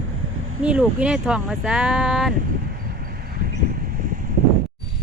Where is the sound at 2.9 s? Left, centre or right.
Right.